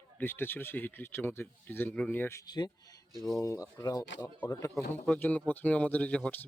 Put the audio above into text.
লিস্টে ছিল, সেই হিট লিস্টের মধ্যে ডিজাইনগুলো নিয়ে আসছি। এবং আপনারা অর্ডারটা কনফার্ম করার জন্য প্রথমে আমাদের এই যে হোয়াটসঅ্যাপ।